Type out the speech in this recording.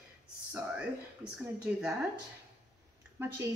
So I'm just going to do that. Much easier.